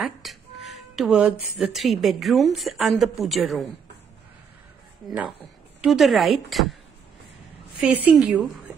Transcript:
Towards the three bedrooms and the puja room. Now, to the right, facing you,